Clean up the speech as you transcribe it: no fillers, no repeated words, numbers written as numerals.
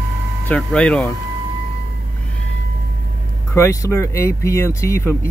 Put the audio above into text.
Turned right on. Chrysler APNT from